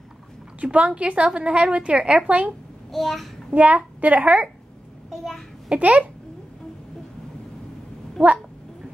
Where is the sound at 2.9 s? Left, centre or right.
Centre.